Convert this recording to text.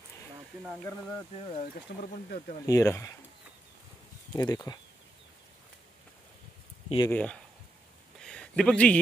ते नांगरलेलं ते कस्टमर पण त्यांना. ये रहा, ये देखो, ये गया दीपक जी.